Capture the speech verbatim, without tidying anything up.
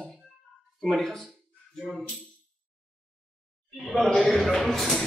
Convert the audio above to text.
¿Tú manejas? Yo no.